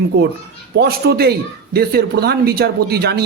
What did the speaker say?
Court. স্পষ্টতেই দেশের প্রধান বিচারপতি জানিয়ে।